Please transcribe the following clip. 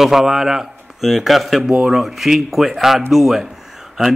Favara Castelbuono 5-2.